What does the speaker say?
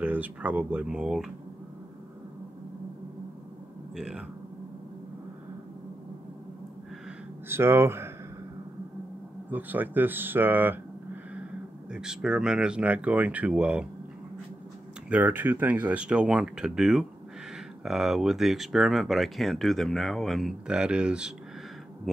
Is probably mold. Yeah. So, looks like this experiment is not going too well. There are two things I still want to do with the experiment, but I can't do them now, and that is